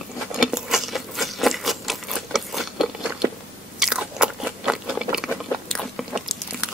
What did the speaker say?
(no speech)